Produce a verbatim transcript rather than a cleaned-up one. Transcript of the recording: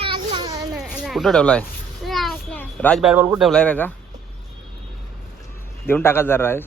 कुठं ठेवलाय राज? Bat ball कुठं ठेवलाय राजा? देऊन टाका जरा राज.